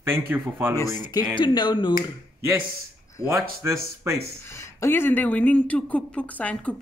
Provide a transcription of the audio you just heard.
Thank you for following. Yes, get to know Noor. Yes, watch this space. Oh yes, and they're winning two cookbooks, signed cookbooks.